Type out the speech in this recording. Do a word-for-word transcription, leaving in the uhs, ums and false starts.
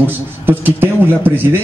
Entonces quitemos la presidencia.